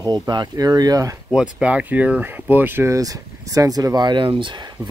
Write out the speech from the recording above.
Whole back area, what's back here, bushes, sensitive items.